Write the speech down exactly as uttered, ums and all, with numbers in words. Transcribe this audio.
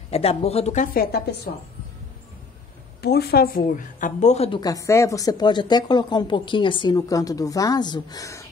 É da borra do café, tá, pessoal? Por favor, a borra do café, você pode até colocar um pouquinho assim no canto do vaso.